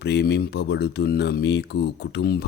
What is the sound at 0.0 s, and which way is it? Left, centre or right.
Speech, left.